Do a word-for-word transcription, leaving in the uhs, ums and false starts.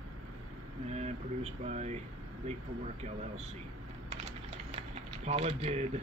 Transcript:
And produced by Late for Work L L C. Paula did.